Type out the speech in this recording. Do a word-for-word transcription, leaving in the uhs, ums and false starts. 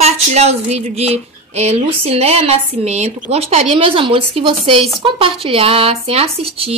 Compartilhar os vídeos de é, Lucinéia Nascimento. Gostaria, meus amores, que vocês compartilhassem, assistissem.